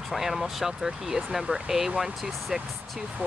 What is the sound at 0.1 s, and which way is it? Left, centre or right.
Speech, centre.